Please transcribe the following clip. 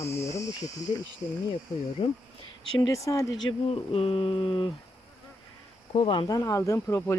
Bu şekilde işlemimi yapıyorum. Şimdi sadece bu kovandan aldığım propolis.